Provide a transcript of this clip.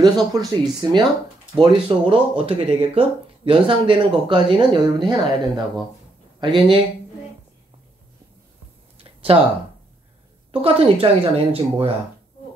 그려서 풀 수 있으면 머릿속으로 어떻게 되게끔 연상되는 것까지는 여러분들 해놔야 된다고. 알겠니? 네. 자, 똑같은 입장이잖아. 얘는 지금 뭐야?